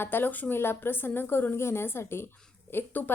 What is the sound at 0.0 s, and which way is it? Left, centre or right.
A woman's voice, left.